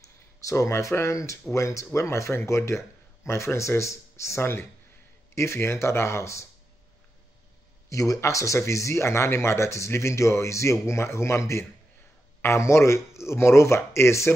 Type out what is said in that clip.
So my friend went, when my friend got there, my friend says, Stanley, if you enter that house, you will ask yourself, is he an animal that is living there or is he a human being? And moreover, a